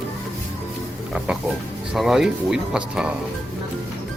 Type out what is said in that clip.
아빠 거 상하이 오일 파스타.